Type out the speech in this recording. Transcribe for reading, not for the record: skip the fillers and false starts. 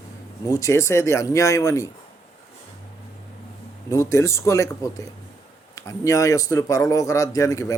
నువ్వు చేసేది అన్యాయమని నువ్వు తెలుసుకోలేకపోతే అన్యాయస్తులు పరలోక రాజ్యానికి.